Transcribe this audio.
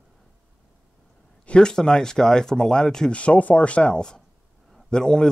Here's the night sky from a latitude so far south that only